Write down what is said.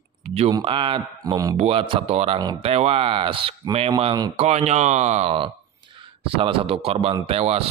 Jumat membuat satu orang tewas. Memang konyol. Salah satu korban tewas.